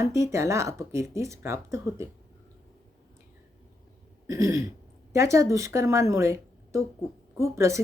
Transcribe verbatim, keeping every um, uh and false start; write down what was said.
अंती त्याला अपकीर्तीच प्राप्त होते. त्याच्या दुष्कर्मांमुळे तो कु कुप्रसिद्ध.